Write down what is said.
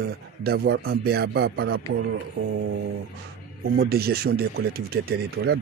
D'avoir un b.a.-ba par rapport au mode de gestion des collectivités territoriales.